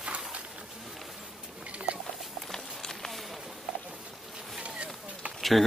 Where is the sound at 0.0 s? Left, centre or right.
Right.